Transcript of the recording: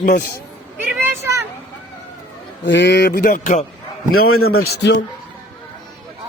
Mez. 1 5 10. Bir dakika. Ne oynamak istiyorsun?